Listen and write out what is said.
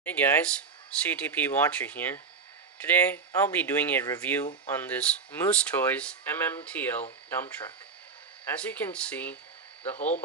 Hey guys, CTP Watcher here. Today I'll be doing a review on this Moose Toys MMTL dump truck. As you can see, the whole